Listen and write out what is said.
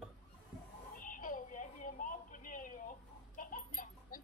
Zo, jij hebt niet helemaal op en neer, joh.